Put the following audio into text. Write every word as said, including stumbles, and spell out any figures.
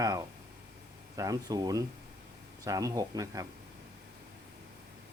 า สามศูนย์ สามหก นะครับ